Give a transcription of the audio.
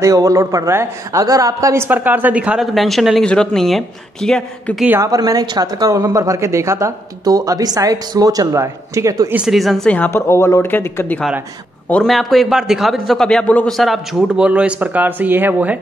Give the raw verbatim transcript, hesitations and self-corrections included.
Overload पड़ रहा है। अगर आपका भी इस प्रकार से दिखा रहा है तो टेंशन लेने की जरूरत नहीं है, ठीक है, क्योंकि यहाँ पर मैंने एक छात्र का रोल नंबर भर के देखा था तो अभी साइट स्लो चल रहा है, ठीक है, तो इस रीजन से यहाँ पर ओवरलोड की दिक्कत दिखा रहा है। और मैं आपको एक बार दिखा भी देता हूँ, कभी आप बोलोगे सर आप झूठ बोल रहे हो इस प्रकार से ये है वो है।